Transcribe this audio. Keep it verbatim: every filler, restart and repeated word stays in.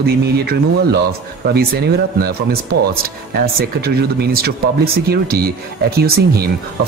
The immediate removal of Ravi Seneviratne from his post as Secretary to the Ministry of Public Security, accusing him of